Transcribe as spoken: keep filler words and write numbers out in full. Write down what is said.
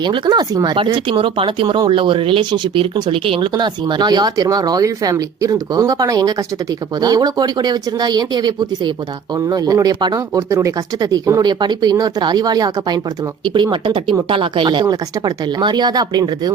எங்களுக்கு தான் அசிங்கமா இருக்கு. படிச்ச திமிரும் பண திமிரும் உள்ள ஒரு ரிலேஷன்ஷிப் இருக்குன்னு சொல்லிக்க எங்களுக்கு தான் அசிங்கமா இருக்கு. நான் யார் தெரியுமா? ராயல் ஃபேமிலி இருந்துக்கோ. உங்க பணம் எங்க கஷ்டத்தை தீர்க்க போதா? நீ எவ்வளவு கோடி கோடியா வச்சிருந்தா ஏன் தேவையை பூர்த்தி செய்ய போதா? ஒண்ணும் இல்ல. உன்னுடைய பணம் ஒருத்தருடைய கஷ்டத்தை தீர்க்கணும். உன்னுடைய படிப்பு இன்னொருத்தர் அறிவாளியாக்க பயன்படுத்தணும். இப்படி மட்டம் தட்டி முட்டாளாக்க இல்ல, உங்களை கஷ்டப்படுத்த இல்ல. மரியாதை அப்படின்றது.